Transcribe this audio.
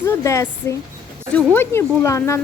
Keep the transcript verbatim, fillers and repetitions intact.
З Одеси. Сьогодні була на